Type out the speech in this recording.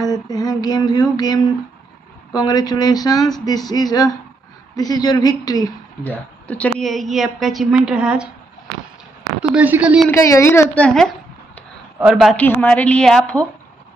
देते हैं game view, game congratulations, this is your victory. तो चलिए ये आपका अचीवमेंट रहा आज। तो बेसिकली इनका यही रहता है और बाकी हमारे लिए आप हो।